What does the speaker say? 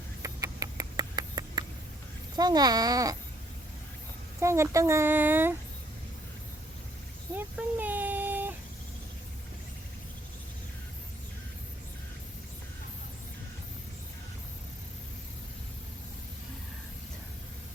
장아, 장아 똥아. 예쁘네.